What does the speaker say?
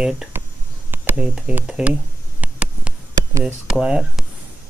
8333 square.